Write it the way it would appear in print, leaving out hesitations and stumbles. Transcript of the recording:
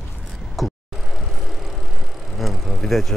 No, to widać, że